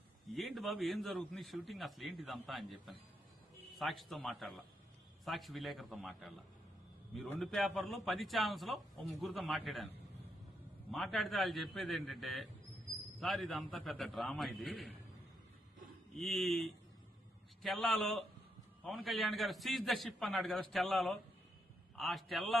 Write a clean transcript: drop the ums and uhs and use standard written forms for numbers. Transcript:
ఏంటి బాబు ఏం జరుగుతుంది షూటింగ్ అసలు ఏంటి ఇదంతా అని చెప్పాను. సాక్షితో మాట్లాడాల, సాక్షి విలేకరితో మాట్లాడాల. మీ 2 పేపర్లు 10 ఛానల్స్లో ఓ ముగ్గురితో మాట్లాడాను. మాట్లాడితే వాళ్ళు చెప్పేది ఏంటంటే, సార్ ఇదంతా పెద్ద డ్రామా, ఇది ఈ స్టెల్లాలో పవన్ కళ్యాణ్ గారు seize the ship అన్నాడు కదా స్టెల్లాలో, ఆ స్టెల్లా.